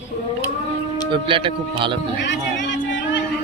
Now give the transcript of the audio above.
ওই প্লেয়ারটা খুব ভালো প্লেয়ার।